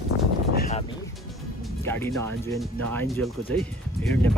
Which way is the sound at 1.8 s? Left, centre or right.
Centre.